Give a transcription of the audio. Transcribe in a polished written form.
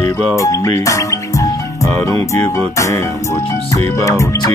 About me. I don't give a damn what you say about T.